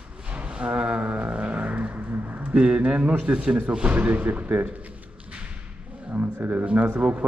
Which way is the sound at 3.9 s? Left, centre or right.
Right.